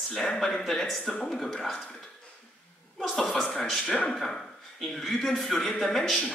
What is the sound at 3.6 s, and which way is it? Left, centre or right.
A man's voice, centre.